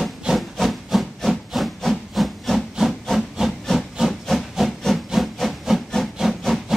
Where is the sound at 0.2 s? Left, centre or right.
Centre.